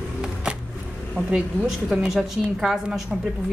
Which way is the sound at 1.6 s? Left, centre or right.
Centre.